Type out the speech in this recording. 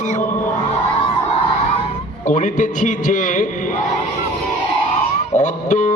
করিতেছি যে অদ্য।